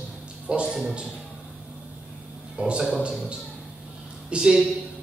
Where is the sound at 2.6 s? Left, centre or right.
Right.